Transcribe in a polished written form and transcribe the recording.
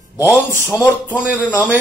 বন্ধ সমর্থনের নামে।